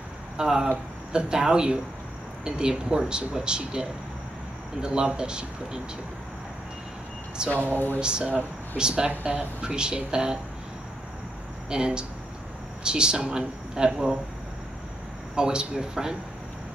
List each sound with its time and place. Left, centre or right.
0.4 s speech: centre
4.8 s speech: centre
7.4 s speech: centre
7.7 s speech: left
8.0 s speech: centre
9.1 s speech: right
9.7 s speech: centre
11.7 s speech: centre
15.3 s speech: centre